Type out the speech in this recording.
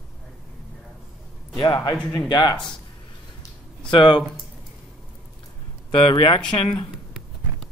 Yeah, hydrogen gas. So the reaction